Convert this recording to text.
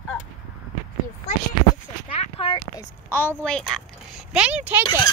up. So you flip it and make sure that part is all the way up. Then you take it.